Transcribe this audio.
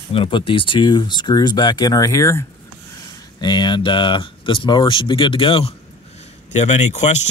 I'm gonna put these two screws back in right here, and this mower should be good to go. If you have any questions,